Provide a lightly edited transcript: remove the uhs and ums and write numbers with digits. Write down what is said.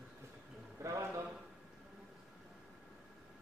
Grabando.